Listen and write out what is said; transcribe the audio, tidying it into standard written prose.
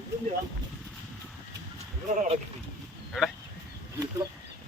എവിടെ?